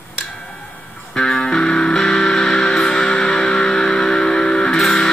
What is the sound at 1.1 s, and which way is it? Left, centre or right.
Music, centre.